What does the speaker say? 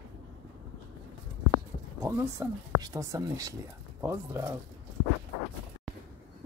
Ponosan što sam Nišlija. Pozdrav!